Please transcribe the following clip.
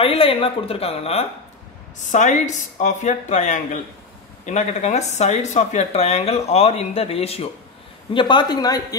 ஃபைவ்ல என்ன கொடுத்துருக்காங்கன்னா sides of a triangle. என்ன கேட்டிருக்காங்க? Sides of a triangle are in the ratio. இங்கே பார்த்தீங்கன்னா.